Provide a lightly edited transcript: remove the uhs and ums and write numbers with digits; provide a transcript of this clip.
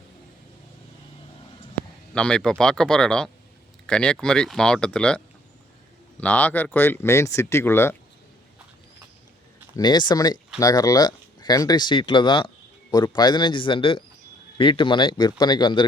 நம்ம இப்போ பார்க்க போகிற இடம் கன்னியாகுமரி மாவட்டத்தில் நாகர்கோயில் மெயின் சிட்டிக்குள்ளே நேசமணி நகரில் ஹென்ரி ஸ்ட்ரீட்டில் தான் ஒரு 15 சென்ட் வீட்டு மனை விற்பனைக்கு வந்திருக்கு.